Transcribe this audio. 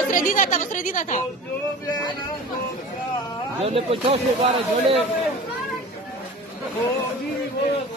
Средината, во средината. Џоле, по ќошо, баре, Џоле.